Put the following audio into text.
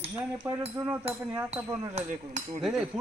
नाही नाही, पहिलं जुनं होतं, पण हे आता बनवलेलं इकडून. नाही नाही.